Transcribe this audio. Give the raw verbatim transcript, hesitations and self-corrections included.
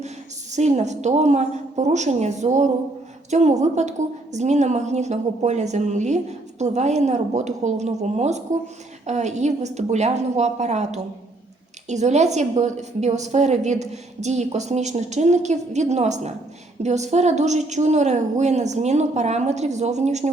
Сильна втома, порушення зору. В цьому випадку зміна магнітного поля Землі впливає на роботу головного мозку і вестибулярного апарату. Ізоляція біосфери від дії космічних чинників відносна. Біосфера дуже чуйно реагує на зміну параметрів зовнішнього.